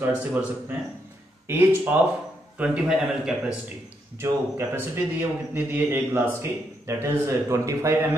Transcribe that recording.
Card से भर सकते हैं। Each of 25 ml capacity, जो कैपेसिटी दी है वो कितनी दी है एक ग्लास की, that is 25 ml।